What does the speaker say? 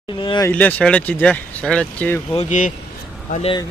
ಇಲ್ಲೇ ಸೈಡ್ ಹಚ್ಚಿದ್ದೆ. ಸೈಡ್ ಹಚ್ಚಿ ಹೋಗಿ ಅಲ್ಲೇ.